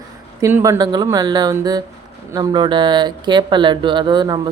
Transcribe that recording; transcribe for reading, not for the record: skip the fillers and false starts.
தின்பண்டங்களும் நல்லா வந்து நம்மளோட கேப்ப லட்டு, அதாவது நம்ம.